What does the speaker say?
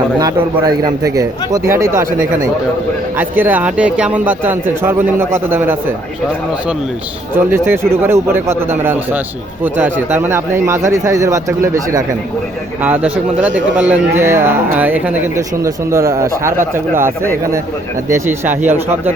নাটোর বড়াইগ্রাম থেকে। প্রতি হাটেই তো আসেন এখানে। আজকের হাটে কেমন বাচ্চা আনছেন? সর্বনিম্ন কত দামের আছে? সর্বনিম্ন 40। 40 থেকে শুরু করে উপরে কত দামের আনছেন? 85। 85। তার মানে আপনি এই মাঝারি সাইজের বাচ্চাগুলো বেশি রাখেন। আর দর্শক বন্ধুরা, দেখতে পারলেন যে এখানে কিন্তু সুন্দর সুন্দর ষাঁড় বাচ্চাগুলো আছে। এখানে দেশি, শাহিওয়াল সব।